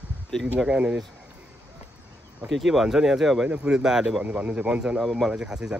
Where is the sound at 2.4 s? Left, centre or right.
Centre.